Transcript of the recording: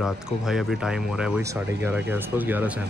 रात को भाई अभी टाइम हो रहा है वही 11:30 के आसपास, 11:47।